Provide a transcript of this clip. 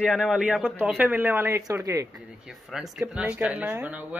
आने वाली है, आपको तोहफे मिलने वाले हैं एक से बढ़ के एक। ये देखिए फ्रंट कितना स्किप नहीं करना है। बना हुआ।